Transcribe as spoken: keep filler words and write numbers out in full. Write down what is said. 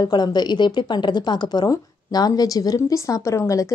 குழம்பு இதை எப்படி பண்ணுறது பார்க்க போகிறோம். நான்வெஜ் விரும்பி சாப்பிட்றவங்களுக்கு.